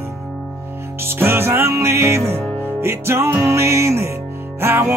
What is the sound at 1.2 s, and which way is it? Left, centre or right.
Music, right.